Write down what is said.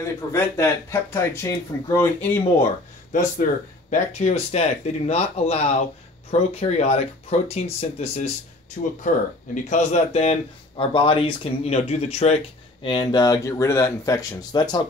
And they prevent that peptide chain from growing anymore. Thus, they're bacteriostatic. They do not allow prokaryotic protein synthesis to occur. And because of that, then our bodies can, do the trick and get rid of that infection. So that's how